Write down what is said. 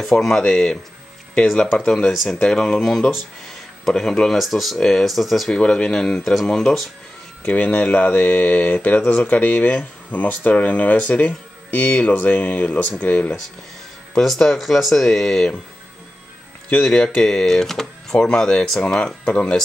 Forma de que es la parte donde se integran los mundos. Por ejemplo, en estas tres figuras vienen en tres mundos, que viene la de Piratas del Caribe, Monster University y los de Los Increíbles. Pues esta clase de, yo diría que forma de hexagonal, perdón,